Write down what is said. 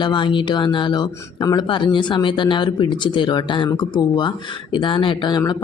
വാങ്ങിയിട്ട് വന്നാലോ നമ്മൾ പറഞ്ഞ സമയത്ത് തന്നെ അവർ പിടിച്ച് തരും കേട്ടോ. നമുക്ക് പോവാം. ഇതാണ് കേട്ടോ നമ്മൾ.